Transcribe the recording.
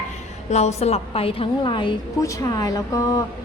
เราสลับไปทั้งลายผู้ชายแล้วก็